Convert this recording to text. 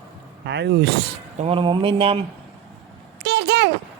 આયુષ, તમારું મમ્મીનું નામ? તેજલ.